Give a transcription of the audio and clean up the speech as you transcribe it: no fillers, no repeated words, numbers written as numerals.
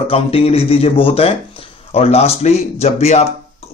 Counting ही लिख दीजिए, बहुत है। और लास्टली जब भी आप